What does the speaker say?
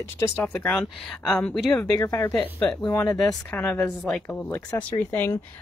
Just off the ground. We do have a bigger fire pit, but we wanted this kind of as like a little accessory thing.